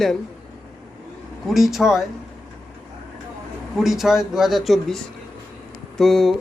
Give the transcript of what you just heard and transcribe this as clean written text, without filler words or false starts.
20/6/2024। তো।